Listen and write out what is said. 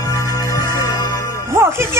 我去。